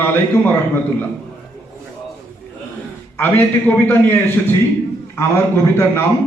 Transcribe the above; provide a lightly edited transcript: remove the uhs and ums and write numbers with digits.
আলাইকুম রহমতুল্লাহ। আমি একটি কবিতা নিয়ে এসেছি। আমার কবিতার নাম।